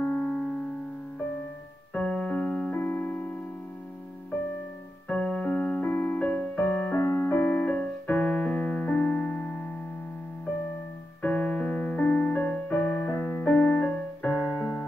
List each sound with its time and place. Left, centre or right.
0.0 s music: centre
2.0 s keyboard: centre
5.0 s keyboard: centre
11.2 s music: centre